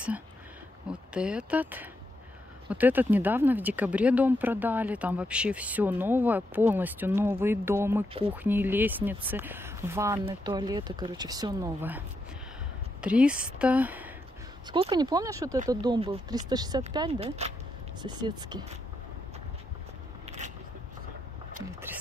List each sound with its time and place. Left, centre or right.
1.1 s speech: centre
13.0 s speech: centre
20.2 s a sound: right